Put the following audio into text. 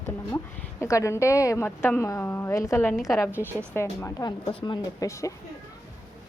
ఇక్కడ ఉంటే మొత్తం ఎలుకలన్నీ ఖరాబ్ చేసేస్తాయి అన్నమాట, అందుకోసం అని చెప్పేసి.